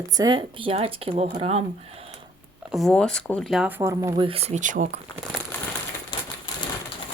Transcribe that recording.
Це 5 кілограм воску для формових свічок.